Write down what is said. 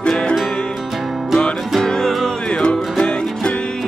Berry running through the overhanging tree.